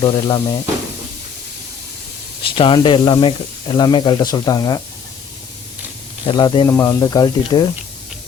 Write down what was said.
Door எல்லாமே, stand எல்லாமே கழட்ட சொல்லிட்டாங்க. எல்லாத்தையும் நம்ம வந்து கழட்டிட்டு.